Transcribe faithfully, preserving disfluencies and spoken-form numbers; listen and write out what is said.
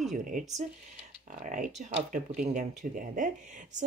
Units. All right, after putting them together. So.